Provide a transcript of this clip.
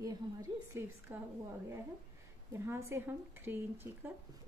ये हमारी स्लीव्स का वो आ गया है। यहाँ से हम 3 इंची का।